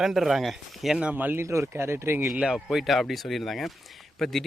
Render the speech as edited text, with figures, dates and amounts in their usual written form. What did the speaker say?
மிரண்டுறாங்க. ஏன்னா மல்லின்ற ஒரு கேரக்டர் இங்கே இல்லை, போயிட்டா அப்படின்னு சொல்லியிருந்தாங்க. இப்போ திடீர்னு.